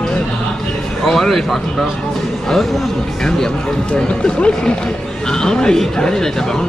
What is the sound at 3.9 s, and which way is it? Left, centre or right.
Speech, left.